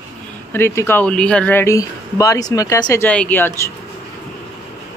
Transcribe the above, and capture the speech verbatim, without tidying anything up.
रितिका होली है रेडी। बारिश में कैसे जाएगी आज?